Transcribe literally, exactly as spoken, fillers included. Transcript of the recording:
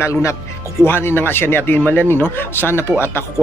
Lalo na't kukuhanin na nga siya ni Ate Melanie, no? Sana po at ako.